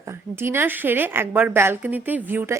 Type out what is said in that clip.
Dinner সেরে একবার ব্যালকনিতে ভিউটা।